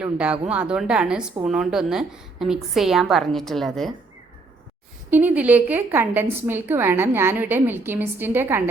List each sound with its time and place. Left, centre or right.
0.0 s a woman's voice: centre
5.1 s a woman's voice: centre